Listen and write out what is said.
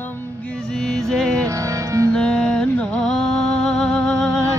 किसी से नैना।